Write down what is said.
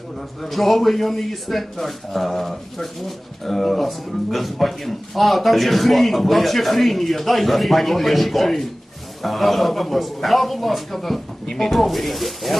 Чого ви його не їсте? Господин А, там ще Ляшко, хрінь, там ще хрінь є. Дай хрінь, Господин Ляшко. хрінь. Да, будь ласка. Да, будь ласка, да. Немедленно Попробуйте. берите.